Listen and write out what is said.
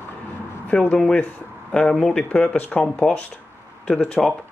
Filled them with multi-purpose compost to the top.